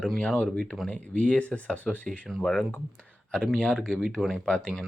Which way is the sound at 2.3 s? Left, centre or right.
Centre.